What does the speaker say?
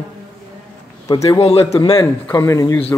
But they won't let the men come in and use the